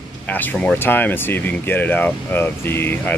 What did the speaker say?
Ask for more time and see if you can get it out of the